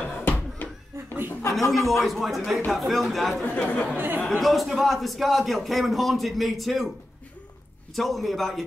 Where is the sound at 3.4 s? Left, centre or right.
Left.